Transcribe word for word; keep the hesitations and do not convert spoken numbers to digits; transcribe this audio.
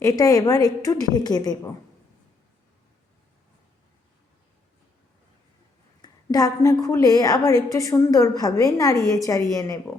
এটা এবার একটু ঢেকে দেব। ঢাকনা খুলে আবার একটু সুন্দরভাবে নাড়িয়ে চাড়িয়ে নেব।